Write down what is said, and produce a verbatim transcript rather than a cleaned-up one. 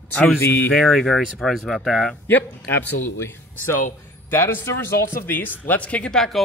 I was the... very, very surprised about that. Yep, absolutely. So that is the results of these. Let's kick it back over.